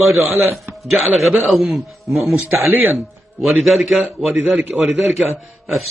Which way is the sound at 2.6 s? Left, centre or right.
Right.